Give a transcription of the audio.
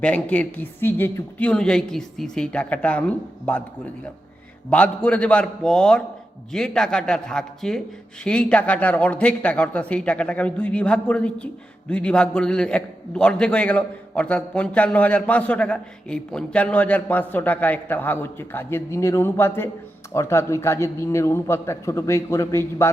ব্যাংকের কিস্তি, যে চুক্তি অনুযায়ী কিস্তি, সেই টাকাটা আমি বাদ করে দিলাম। বাদ করে দেওয়ার পর যে টাকাটা থাকছে সেই টাকাটার অর্ধেক টাকা, অর্থাৎ সেই টাকাটাকে আমি দুই দিয়ে ভাগ করে দিচ্ছি। দুই দিয়ে ভাগ করে দিলে এক অর্ধেক হয়ে গেল, অর্থাৎ 55,500 টাকা। এই 55,500 টাকা একটা ভাগ হচ্ছে কাজের দিনের অনুপাতে, অর্থাৎ ওই কাজের দিনের অনুপাতটা ছোটো পেয়ে করে পেয়েছি।